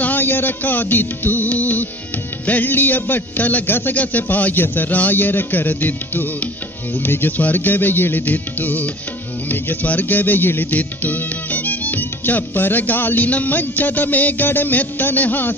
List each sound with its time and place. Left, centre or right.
0.0 s music: left